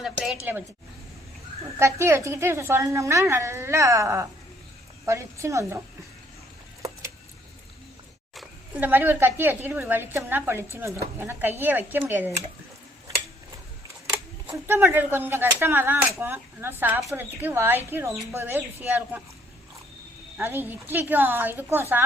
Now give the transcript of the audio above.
அந்த பிளேட்டில் வச்சு கத்தியை வச்சுக்கிட்டு சொன்னோம்னா நல்லா பளிச்சுன்னு வந்துடும். இந்த மாதிரி ஒரு கத்தியை வச்சுக்கிட்டு இப்படி வலிச்சோம்னா பளிச்சுன்னு வந்துடும். ஏன்னா கையே வைக்க முடியாது. இது சுத்தம் பண்ணுறது கொஞ்சம் கஷ்டமாக தான் இருக்கும். ஆனால் சாப்பிட்றதுக்கு வாய்க்கு ரொம்பவே ருசியாக இருக்கும். அது இட்லிக்கும் இதுக்கும்.